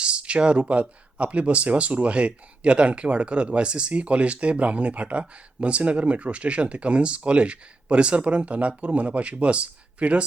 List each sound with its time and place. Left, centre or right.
0.0 s speech: right